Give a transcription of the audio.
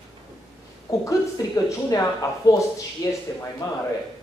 Cu cât stricăciunea a fost și este mai mare,